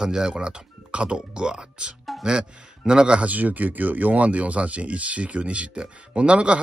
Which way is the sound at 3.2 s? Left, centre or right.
Right.